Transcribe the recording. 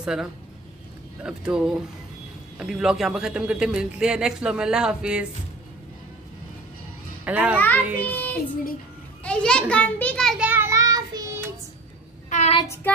सारा। अब तो अभी व्लॉग यहाँ पर ख़त्म करते हैं, मिलते हैं नेक्स्ट व्लॉग में। अल्लाह हाफिज़। अल्लाह हाफिज़। ये गन भी कर दे। अल्लाह हाफिज़। आज का।